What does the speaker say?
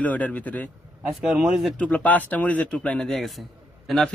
ওইটার ভিতরে। আজকে আর মরিচের টুপলা, 5টা মরিচের টুপলা এনে দিয়ে গেছে। না।